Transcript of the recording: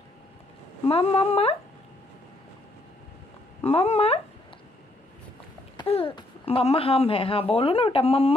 मम्मा मम्मा मम्मा हम है। हाँ बोलो ना बेटा, मम्मा।